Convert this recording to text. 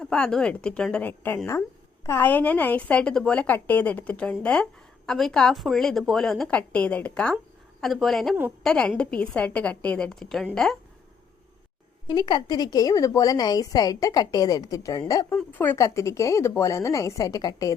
അപ്പോൾ അതും എടുത്തിട്ടുണ്ട് ഒരു 8 എണ്ണം. കായ ഞാൻ നൈസായിട്ട് ഇതുപോലെ കട്ട് ചെയ്തെടുത്തിട്ടുണ്ട്. അപ്പോൾ ഈ കാ ഫുള്ള് ഇതുപോലെ ഒന്ന് കട്ട് ചെയ്തെടുക്കാം. അതുപോലെ തന്നെ മുട്ട 2 പീസായിട്ട് കട്ട് ചെയ്തെടുത്തിട്ടുണ്ട്. ഇനി കത്തിരിക്കയും ഇതുപോലെ നൈസായിട്ട് കട്ട് ചെയ്തെടുത്തിട്ടുണ്ട്. അപ്പം ഫുൾ കത്തിരിക്കയും ഇതുപോലെ ഒന്ന് നൈസായിട്ട് കട്ട് ചെയ്ത്.